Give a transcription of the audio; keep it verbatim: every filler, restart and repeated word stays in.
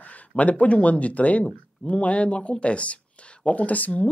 Mas depois de um ano de treino, não é, não acontece. Ou acontece muito.